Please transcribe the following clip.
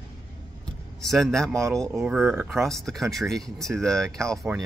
Send that model over across the country to the California.